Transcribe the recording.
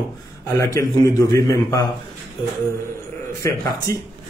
à laquelle vous ne devez même pas faire partie.